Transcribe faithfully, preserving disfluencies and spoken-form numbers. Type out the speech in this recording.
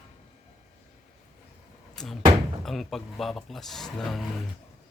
Ang, ang pagbabaklas ng.